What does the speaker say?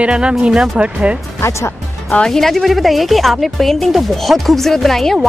मेरा नाम हीना भट्ट है। अच्छा हीना जी, मुझे बताइए कि आपने पेंटिंग तो बहुत खूबसूरत बनाई है।